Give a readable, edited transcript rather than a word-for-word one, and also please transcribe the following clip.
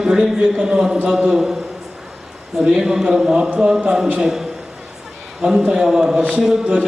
ಬೆಳೀಬೇಕನ್ನುವಂಥದ್ದು ರೇಣುಕರ ಮಹತ್ವಾಕಾಂಕ್ಷೆ ಅಂತ ಯಾವ ಹಸಿರು ಧ್ವಜ.